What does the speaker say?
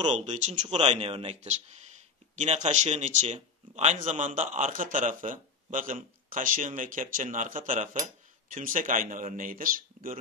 Olduğu için çukur ayna örnektir. Yine kaşığın içi, aynı zamanda arka tarafı, bakın kaşığın ve kepçenin arka tarafı tümsek ayna örneğidir.